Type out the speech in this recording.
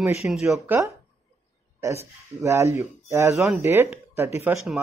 Machines యొక్క value as on date 31st.